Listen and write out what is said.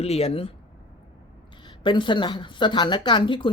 เหรียญ เป็นสถานการณ์ที่คุณ